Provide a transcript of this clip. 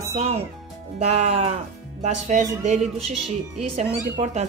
Das fezes dele e do xixi. Isso é muito importante.